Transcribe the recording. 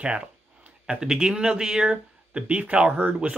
cattle. At the beginning of the year, the beef cow herd was